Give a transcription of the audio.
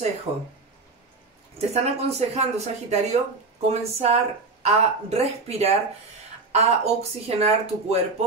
Te están aconsejando, Sagitario, comenzar a respirar, a oxigenar tu cuerpo.